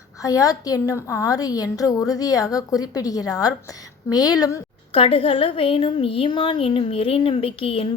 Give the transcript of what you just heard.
Hyatt என்னும் ஆறு என்று உறுதியாகக் குறிப்பிடுகிறார். மேலும் கடுகளவேனும் ஈமான் எனும் இறைநம்பிக்கை.